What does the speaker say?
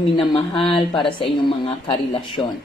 Minamahal, para sa inyong mga karelasyon.